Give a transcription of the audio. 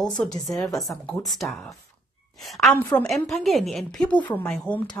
Also deserve some good stuff. I'm from Empangeni and people from my hometown.